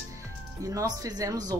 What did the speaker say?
E nós fizemos